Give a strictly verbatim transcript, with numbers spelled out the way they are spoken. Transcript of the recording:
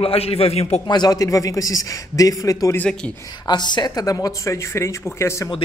Ele vai vir um pouco mais alto, ele vai vir com esses defletores aqui. A seta da moto só é diferente porque essa é modelo